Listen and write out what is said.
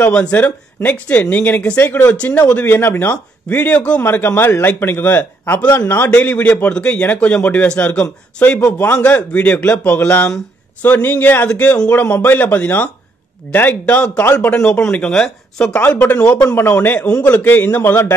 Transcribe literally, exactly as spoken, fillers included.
வந்து சேரும். நெக்ஸ்ட் நீங்க எனக்கு செய்யக்கூடிய ஒரு சின்ன உதவி என்ன அப்படின்னா வீடியோக்கு மறக்காம லைக் பண்ணிக்கோங்க. அப்பதான் நான் டெய்லி வீடியோ போடுறதுக்கு எனக்கு கொஞ்சம் மோட்டிவேஷனா இருக்கும். ஸோ இப்போ வாங்க வீடியோக்குள்ள போகலாம். ஸோ நீங்க அதுக்கு உங்களோட மொபைலில் பார்த்தீங்கன்னா டைரக்டாக call button open பண்ணிக்கோங்க. So call button open பண்ண உடனே உங்களுக்கு இந்த மாதிரி தான்.